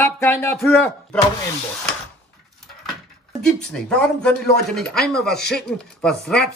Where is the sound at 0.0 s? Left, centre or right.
Centre.